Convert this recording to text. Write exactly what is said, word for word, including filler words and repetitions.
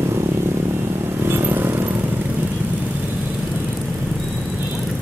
(no speech)